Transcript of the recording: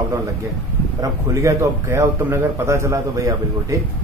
Lockdown लग गया। पर अब खुल गया तो अब गया उत्तम नगर, पता चला तो भैया बिल्कुल ठीक।